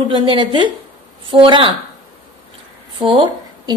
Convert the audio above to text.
வந்து என்னது? 4ஆ? 4.